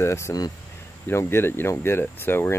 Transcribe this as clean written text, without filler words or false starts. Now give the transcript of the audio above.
This, and you don't get it, you don't get it. So we're